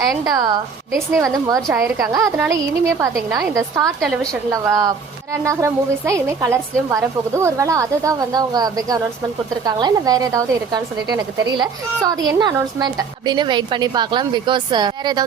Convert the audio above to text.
And Disney வந்து merge ஆயிருக்காங்க. அதனால இனிமே பார்த்தீங்கன்னா இந்த ஸ்டார் டெலிவிஷனில் ரன் ஆகிற மூவிஸ்லாம் இனிமேல் கலர்ஸ்லேயும் வரப்போகுது. ஒருவேளை அதுதான் வந்து அவங்க பிக் அனௌன்ஸ்மெண்ட் கொடுத்துருக்காங்களா, இல்லை வேற ஏதாவது இருக்கான்னு சொல்லிட்டு எனக்கு தெரியல. ஸோ அது என்ன அனௌன்ஸ்மெண்ட் அப்படின்னு வெயிட் பண்ணி பார்க்கலாம். Because வேற ஏதாவது.